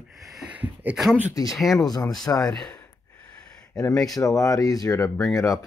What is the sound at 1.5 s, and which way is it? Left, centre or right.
Speech, centre.